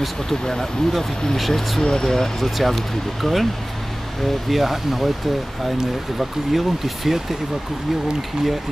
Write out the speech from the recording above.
Ist Otto Bernhard Ludorf, ich bin Geschäftsführer der Sozialbetriebe Köln. Wir hatten heute eine Evakuierung, die vierte Evakuierung hier